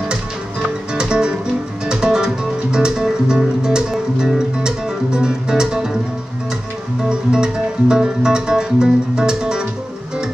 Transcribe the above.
(no speech)